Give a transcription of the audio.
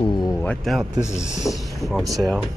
Ooh, I doubt this is on sale.